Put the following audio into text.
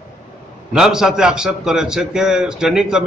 નામ સાથે આક્ષેપ કરે છે કે સ્ટેન્ડિંગ.